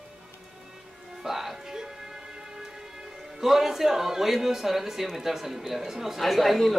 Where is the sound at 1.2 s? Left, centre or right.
Centre.